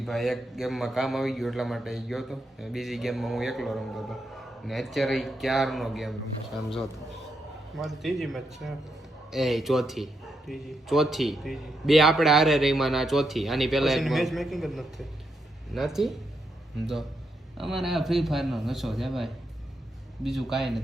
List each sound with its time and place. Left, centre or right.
0.0 s a man's voice: centre
7.8 s a man's voice: centre